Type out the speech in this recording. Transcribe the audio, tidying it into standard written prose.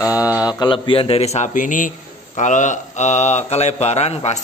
Kelebihan dari sapi ini kalau kelebaran pasti.